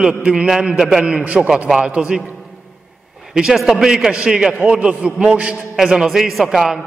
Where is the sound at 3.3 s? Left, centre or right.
Centre.